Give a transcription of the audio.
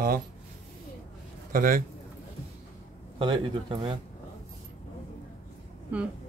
ها طلعي طلعي ايده كمان.